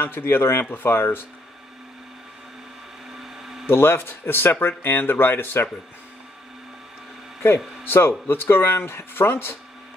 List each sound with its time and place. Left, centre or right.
0.0 s speech: left
3.2 s a sound: centre
3.6 s speech: left
7.4 s speech: left